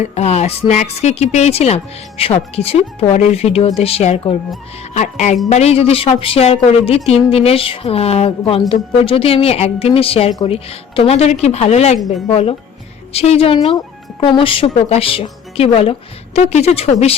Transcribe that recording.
স্ন্যাক্সকে কি পেয়েছিলাম, সব কিছুই পরের ভিডিওতে শেয়ার করব। আর একবারেই যদি সব শেয়ার করে দিই, 3 দিনের গন্তব্য যদি আমি একদিনে শেয়ার করি, তোমাদের কি ভালো লাগবে বলো? সেই জন্য ক্রমশ প্রকাশ্য, কি বলো তো? কিছু ছবি।